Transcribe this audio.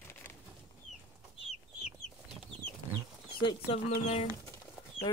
Six of them in there.